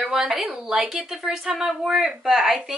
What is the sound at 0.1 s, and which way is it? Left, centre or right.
Speech, centre.